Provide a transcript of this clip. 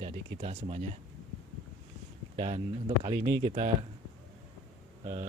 Adik kita semuanya. Dan untuk kali ini kita